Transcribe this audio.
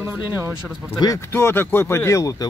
Постановление, вам еще раз повторяю. Вы кто такой по делу-то?